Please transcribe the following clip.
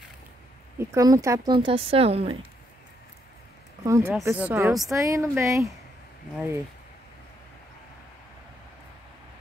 E como tá a plantação, mãe? Conta, pessoal. Graças A Deus tá indo bem. Aí.